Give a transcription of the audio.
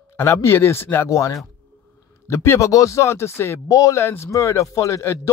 And I be this sitting there going, you know. The paper goes on to say Boland's murder followed a